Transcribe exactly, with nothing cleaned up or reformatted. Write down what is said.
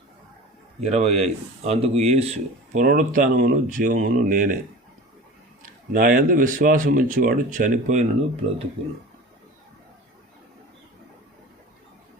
ఇరవై ఐదు. అందుకు యేసు, పునరుత్థానమును జీవమును నేనే. నా యందు విశ్వాసముంచువాడు చనిపోయినను బ్రతుకును.